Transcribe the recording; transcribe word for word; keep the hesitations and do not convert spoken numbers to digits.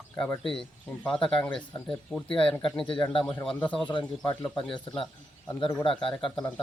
కాబట్టి మేము పాత కాంగ్రెస్ అంటే పూర్తిగా వెనకటి నుంచి జెండా మోసిన వంద సంవత్సరాల నుంచి పార్టీలో పనిచేస్తున్న అందరూ కూడా కార్యకర్తలంతా.